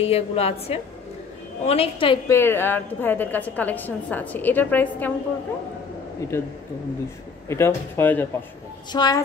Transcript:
ইয়েগুলো আছে, অনেক টাইপের আর কি ভাইয়াদের কাছে কালেকশনস আছে। এটার প্রাইস কেমন পড়বে? এটা 200, এটা 6500 টাকা।